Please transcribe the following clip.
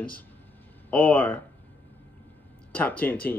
Are top 10 team.